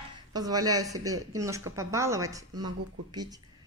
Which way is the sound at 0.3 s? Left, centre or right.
Centre.